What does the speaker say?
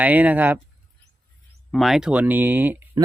นะครับ ไม้โทนนี้